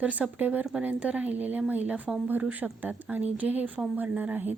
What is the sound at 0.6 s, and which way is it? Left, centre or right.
Speech, centre.